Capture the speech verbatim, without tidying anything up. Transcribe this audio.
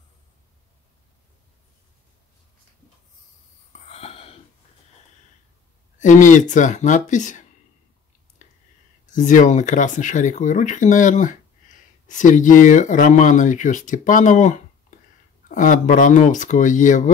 Имеется надпись, сделана красной шариковой ручкой, наверное, Сергею Романовичу Степанову от Барановского Е В.